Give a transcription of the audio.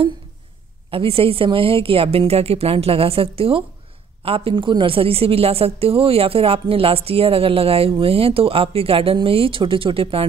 अभी सही समय है कि आप विनका के प्लांट लगा सकते हो। आप इनको नर्सरी से भी ला सकते हो या फिर आपने लास्ट ईयर अगर लगाए हुए हैं तो आपके गार्डन में ही छोटे छोटे प्लांट।